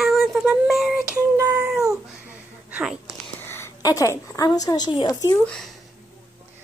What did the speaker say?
Ellen from American Girl. Hi. Okay, I'm just going to show you a few.